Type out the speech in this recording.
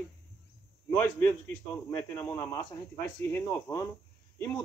Nós mesmos que estamos metendo a mão na massa, a gente vai se renovando e mudando.